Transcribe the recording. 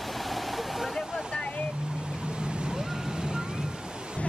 Vou levantar ele.